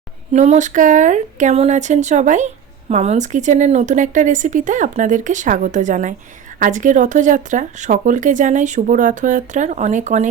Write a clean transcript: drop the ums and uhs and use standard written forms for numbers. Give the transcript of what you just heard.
নমস্কার, কেমন আছেন সবাই? মামনস কিচেনের নতুন একটা রেসিপিতে আপনাদেরকে স্বাগত জানাই। আজকে রথযাত্রা, সকলকে জানাই শুভ রথযাত্রার অনেক অনেক।